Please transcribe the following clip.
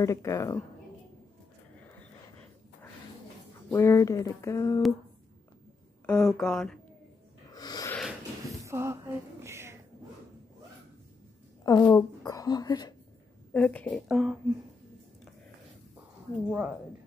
Where'd it go? Where did it go? Oh god. Fudge. Oh god. Okay, crud.